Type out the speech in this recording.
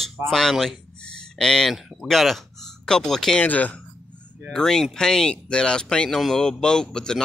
Finally. And we got a couple of cans of green paint that I was painting on the little boat, but the